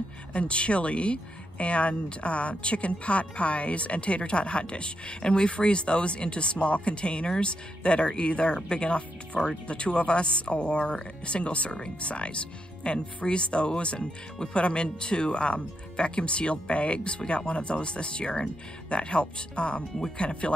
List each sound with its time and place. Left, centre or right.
0.3 s speech: left